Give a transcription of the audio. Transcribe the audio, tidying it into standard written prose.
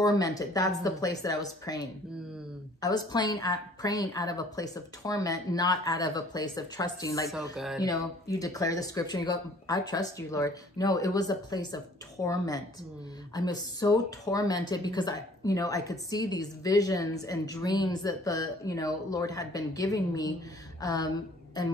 Tormented. That's the place that I was praying. I was praying out of a place of torment, not out of a place of trusting. Like, so good. You know, you declare the scripture and you go, I trust you, Lord. No, it was a place of torment. I was so tormented because I could see these visions and dreams that the, you know, Lord had been giving me. And